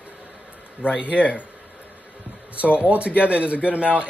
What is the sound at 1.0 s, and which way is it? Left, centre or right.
Speech, left.